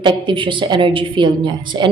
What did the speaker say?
Protective siya sa energy field niya. Sa